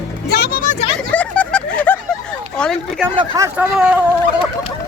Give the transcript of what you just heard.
যা বাবা যা। অলিম্পিকে আমরা ফার্স্ট হবো।